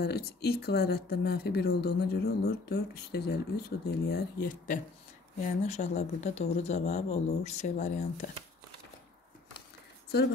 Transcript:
3 i kvadratda mənfi 1 olduğuna görə olur 4 üstəgəl 3, o da eləyər 7. Yəni uşaqlar, burada doğru cavab olur C variantı. Sonra.